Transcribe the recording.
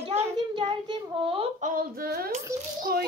Geldim geldim, hop aldım. Koydum.